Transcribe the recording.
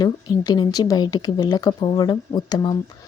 ఇంటి నుంచి బయటికి వెళ్ళకపోవడం ఉత్తమం.